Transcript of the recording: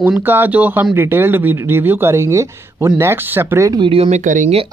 उनका जो हम डिटेल्ड रिव्यू करेंगे वो next separate video में करेंगे।